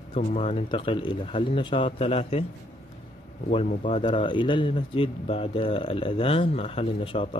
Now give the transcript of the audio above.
ثم ننتقل إلى حل النشاط 3 والمبادرة إلى المسجد بعد الأذان مع حل النشاط.